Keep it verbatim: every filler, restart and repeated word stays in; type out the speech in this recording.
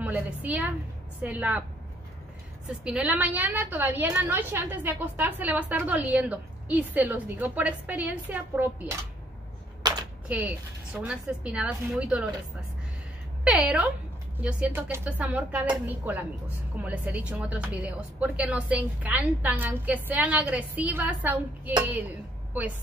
Como les decía, se la se espinó en la mañana, todavía en la noche antes de acostarse le va a estar doliendo. Y se los digo por experiencia propia, que son unas espinadas muy dolorosas. Pero yo siento que esto es amor cavernícola, amigos, como les he dicho en otros videos, porque nos encantan, aunque sean agresivas, aunque pues